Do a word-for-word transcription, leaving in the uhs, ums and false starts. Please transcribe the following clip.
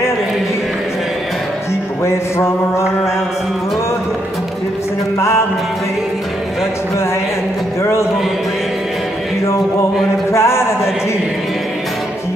Keep away from a run around some tips and a mile in the face. Touch of a hand, the girls wanna play. You don't wanna cry like I do.